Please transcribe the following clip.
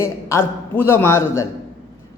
அற்புத மாறுதல்.